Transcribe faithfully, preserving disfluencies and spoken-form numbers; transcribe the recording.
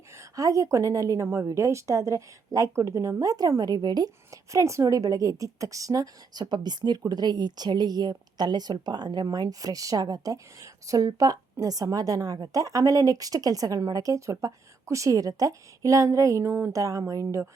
ಹಾಗೆ ಕೊನೆಯಲ್ಲಿ ನಮ್ಮ ವಿಡಿಯೋ ಇಷ್ಟ ಆದರೆ ಲೈಕ್ ಕೊಡೋದನ್ನ ಮಾತ್ರ ಮರಿಬೇಡಿ. ಫ್ರೆಂಡ್ಸ್ ನೋಡಿ, ಬೆಳಗ್ಗೆ ಎದ್ದಿದ ತಕ್ಷಣ ಸ್ವಲ್ಪ ಬಿಸಿನೀರು ಕುಡಿದ್ರೆ ಈ ಚಳಿಗೆ ತಲೆ ಸ್ವಲ್ಪ ಅಂದರೆ ಮೈಂಡ್ ಫ್ರೆಶ್ ಆಗುತ್ತೆ, ಸ್ವಲ್ಪ ಸಮಾಧಾನ ಆಗುತ್ತೆ. ಆಮೇಲೆ ನೆಕ್ಸ್ಟ್ ಕೆಲಸಗಳು ಮಾಡೋಕ್ಕೆ ಸ್ವಲ್ಪ ಖುಷಿ ಇರುತ್ತೆ. ಇಲ್ಲಾಂದರೆ ಏನೋ ಒಂಥರ ಮೈಂಡು.